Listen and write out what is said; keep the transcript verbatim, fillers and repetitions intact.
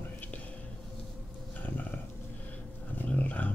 I'm a, I'm a little